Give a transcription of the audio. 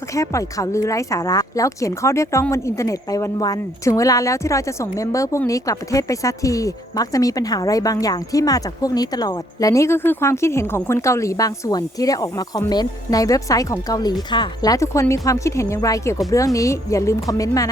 ก็แค่ปล่อยข่าวลือไร้สาระ แล้วเขียนข้อเรียกร้องบนอินเทอร์เน็ตไปวันๆ ถึงเวลาแล้วที่เราจะส่ง member พวกนี้กลับประเทศไปสักที มักจะมีปัญหาอะไรบางอย่างที่มาจากพวกนี้ตลอด และนี่ก็คือความคิดเห็นของคนเกาหลีบางส่วนที่ได้ออกมาคอมเมนต์ในเว็บไซต์ของเกาหลีค่ะ และทุกคนมีความคิดเห็นอย่างไรเกี่ยวกับเรื่องนี้ อย่าลืมคอมเมนต์มานะ